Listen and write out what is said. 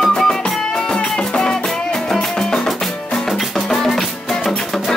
(no speech)